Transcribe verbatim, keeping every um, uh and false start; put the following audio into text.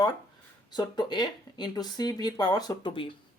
ছোট্ট এ into C বির পাওয়ার ছোট্ট বি।